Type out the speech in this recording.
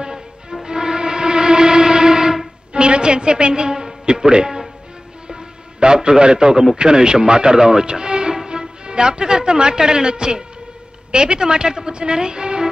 మీరు వచ్చి ఎంతసేపు అయింది? ఇప్పుడే డాక్టర్ గారితో ఒక ముఖ్యమైన విషయం మాట్లాడదామని వచ్చాను. డాక్టర్ గారితో మాట్లాడాలని వచ్చి బేబీతో మాట్లాడుతూ కూర్చున్నారే?